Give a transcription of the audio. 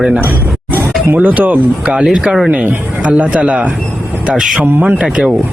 না। মূলত গালির কারণে আল্লাহ তাআলা তার সম্মানটাকেও